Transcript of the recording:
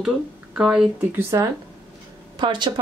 Gayet de güzel. Parça